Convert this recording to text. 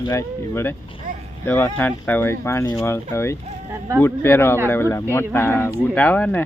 રાખવી પડે. દવા છાંટતા હોય, પાણી વાળતા હોય, બૂટ પહેરવા પડે, ઓલા મોટા બૂટ આવે ને.